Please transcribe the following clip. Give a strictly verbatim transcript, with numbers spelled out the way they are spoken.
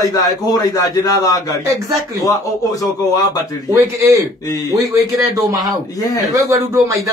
Ithaa kũhũra ithanjĩ na thangari. Exactly. Wa- ũ- ũcoke wambatĩrie. Wĩke ĩ Ĩĩ. wĩ- wĩkĩre ndũma hau. Yes. Waigua rĩu ndũma.